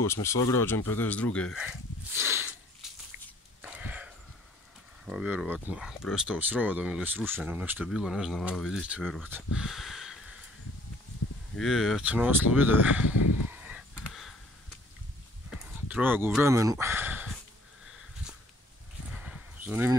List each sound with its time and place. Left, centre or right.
0.0 s speech: centre
2.8 s a sound: centre
5.0 s speech: centre
11.5 s speech: centre
13.5 s a sound: centre
15.9 s speech: centre
19.1 s livestock: centre